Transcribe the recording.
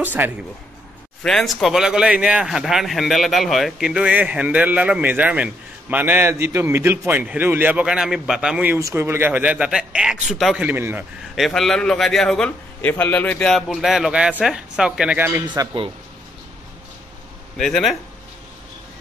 চাই থাকিব। ফ্ৰেণ্ডছ, ক'বলৈ গ'লে এনেই সাধাৰণ হেণ্ডেল এডাল হয়, কিন্তু এই হেণ্ডেলডালৰ মেজাৰমেণ্ট মানে যিটো মিডিল পইণ্ট, সেইটো উলিয়াবৰ কাৰণে আমি বাটামো ইউজ কৰিবলগীয়া হৈ যায়, যাতে এক চুটাও খেলি মেলি নহয়। এইফালডালো লগাই দিয়া হৈ গ'ল, এইফালডালো এতিয়া বুলদাই লগাই আছে। চাওক কেনেকৈ আমি হিচাপ কৰোঁ, দেখিছেনে?